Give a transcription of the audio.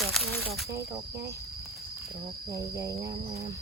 ดอกใหญ่ ดอกใหญ่ ดอกใหญ่ ดอกใหญ่ใหญ่งามงาม